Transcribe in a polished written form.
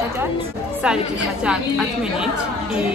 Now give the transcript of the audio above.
Садики хотят отменить и